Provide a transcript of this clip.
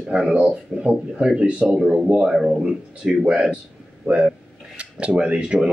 Panel off and hopefully solder a wire on to where these join.